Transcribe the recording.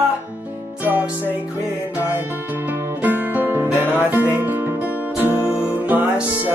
Dark sacred night. Then I think to myself.